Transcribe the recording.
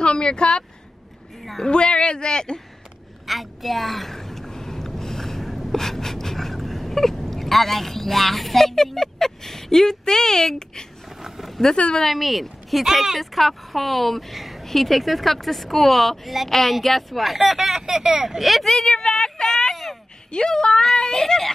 Home your cup? No. Where is it? At my class, I think. You think? This is what I mean. He takes his cup home. He takes his cup to school, and guess what? It's in your backpack! You lied!